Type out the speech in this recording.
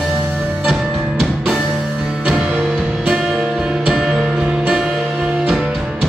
(no speech)